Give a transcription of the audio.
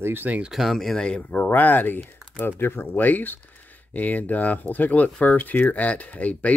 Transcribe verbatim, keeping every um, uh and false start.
These things come in a variety of different ways. And uh, we'll take a look first here at a basic.